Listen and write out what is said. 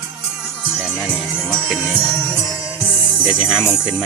แล่นมานี่ มาขึ้นนี่ เดี๋ยวสิหาหม่องขึ้นใหม่